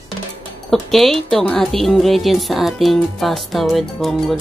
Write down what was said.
Okay, ito ang ating ingredients sa ating pasta with vongole.